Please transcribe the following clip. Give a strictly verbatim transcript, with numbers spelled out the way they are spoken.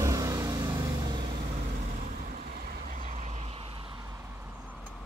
(no speech)